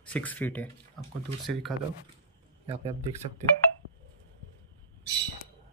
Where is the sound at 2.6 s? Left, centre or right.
Right.